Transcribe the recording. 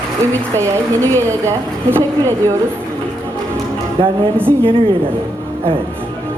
Ümit Bey'e, yeni üyelere teşekkür ediyoruz. Derneğimizin yeni üyeleri. Evet.